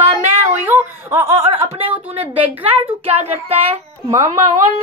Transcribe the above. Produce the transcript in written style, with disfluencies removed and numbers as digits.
मैं हुई हूँ और अपने को तूने देखा है तू क्या करता है? मामा।